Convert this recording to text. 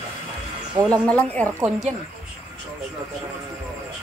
Kulang na lang aircon dyan.